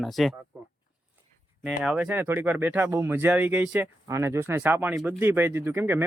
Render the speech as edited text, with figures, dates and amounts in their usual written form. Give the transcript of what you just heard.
છે. ને હવે છે ને થોડીક વાર બેઠા, બહુ મજા આવી ગઈ છે અને જોશને ચા પાણી બધી પાઈ દીધું, કેમ કે.